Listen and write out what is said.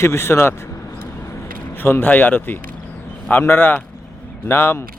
বিশ্বনাথ সন্ধ্যায় আরতি। আপনারা নাম।